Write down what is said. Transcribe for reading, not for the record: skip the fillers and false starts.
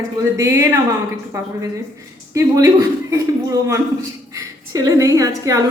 আজকে বলছে দে না মা আমাকে একটু পাঁপড় ভেজে। কি বলি বলি, বুড়ো মানুষ, ছেলে নেই আজকে আলু।